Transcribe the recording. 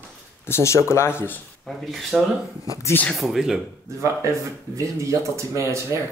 Dat zijn chocolaatjes. Waar heb je die gestolen? Die zijn van Willem. Willem die jat dat natuurlijk mee uit zijn werk.